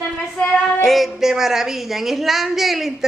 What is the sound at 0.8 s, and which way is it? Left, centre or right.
A woman's voice, centre.